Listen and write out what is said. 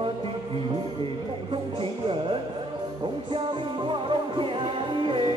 弟弟的梦中情人，讲啥物我拢听你的。